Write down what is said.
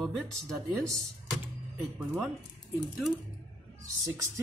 Kilobits, that is 8.1 into 60.